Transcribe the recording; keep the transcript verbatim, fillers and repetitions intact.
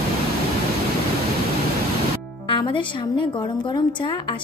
আমাদের সামনে গরম গরম চা আর।